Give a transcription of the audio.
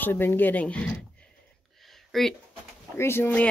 Been getting recently.